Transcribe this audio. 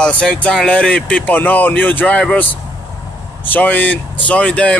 At the same time, letting people know new drivers, showing them.